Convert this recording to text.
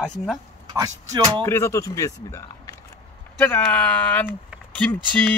아쉽나? 아쉽죠. 그래서 또 준비했습니다. 짜잔! 김치.